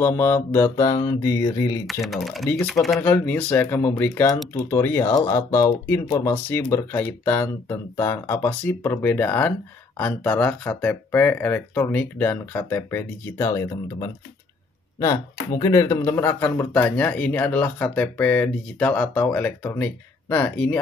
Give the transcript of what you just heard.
Selamat datang di Rili Channel. Di kesempatan kali ini saya akan memberikan tutorial atau informasi berkaitan tentang apa sih perbedaan antara KTP elektronik dan KTP digital ya teman-teman. Nah, mungkin dari teman-teman akan bertanya ini adalah KTP digital atau elektronik. Nah, ini